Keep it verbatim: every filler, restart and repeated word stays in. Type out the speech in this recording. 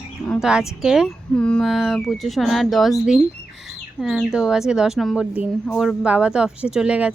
তো আজকে পুচু সোনার দশ দিন, তো আজকে দশ নম্বর দিন। ওর বাবা তো অফিসে চলে গেছে।